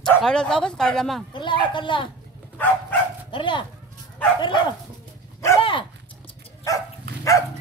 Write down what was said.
Carla, tawag si Carla, ma. Carla, Carla. Carla. Carla. Carla.